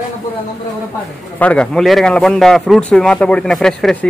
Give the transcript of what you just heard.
ಪಾಡ್ಗ ಮೂಲ ಏರಿಗಲ್ಲ ಬೊಂಡ ಫ್ರೂಟ್ಸ್ ಮಾತ ಬೋಡಿತಿನ ಫ್ರೆಶ್ ಫ್ರೆಶ್.